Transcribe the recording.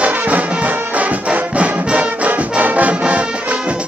(no speech)